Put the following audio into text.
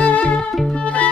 (no speech)